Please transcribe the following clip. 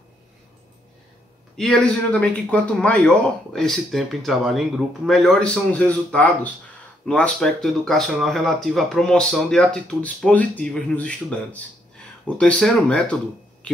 E eles viram também que quanto maior esse tempo em trabalho em grupo, melhores são os resultados no aspecto educacional relativo à promoção de atitudes positivas nos estudantes. O terceiro método que